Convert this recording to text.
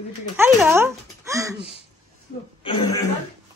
Hello.